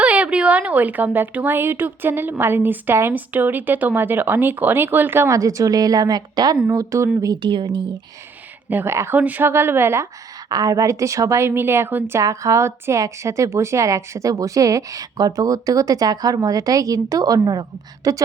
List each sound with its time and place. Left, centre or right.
0.0 s speech: centre
5.3 s a woman's voice: right
6.7 s a woman's voice: right
7.4 s speech: right
8.7 s a woman's voice: right
10.5 s a woman's voice: right
12.2 s a woman's voice: right